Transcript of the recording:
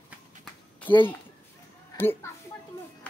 কে কে?